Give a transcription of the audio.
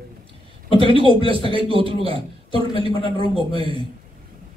Mataka nikua au bless-taka e dua, tukuna vaka, taura na 500 qo me